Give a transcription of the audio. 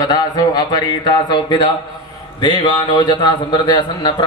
दासो अपरीता सौभिदा देवानो जथा समृद्धय सन्न।